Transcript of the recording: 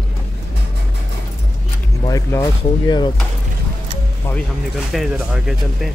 Bike lock हो गया और अभी हम निकलते हैं, ज़रा आगे चलते हैं।